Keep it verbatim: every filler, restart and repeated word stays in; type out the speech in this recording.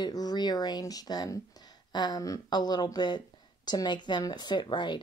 Rearrange them um, a little bit to make them fit right.